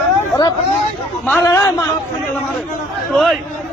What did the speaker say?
মারে মারে। ওই।